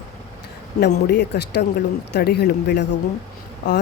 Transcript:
நம்முடைய கஷ்டங்களும் தடைகளும் விலகவும்.